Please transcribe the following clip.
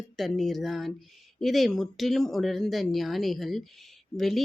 தண்ணீர்தான். இதை முற்றிலும் உணர்ந்த ஞானிகள் வெளி.